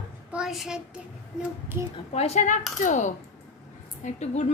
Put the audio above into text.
পয়সা রাখছো? একটু গুড।